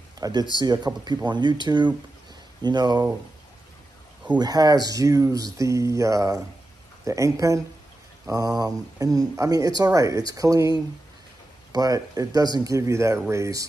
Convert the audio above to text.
I did see a couple people on YouTube, you know, who has used the Inkpen. And I mean, it's all right. It's clean, but it doesn't give you that raised